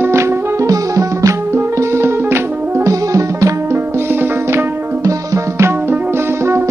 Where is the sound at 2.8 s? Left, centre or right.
Right.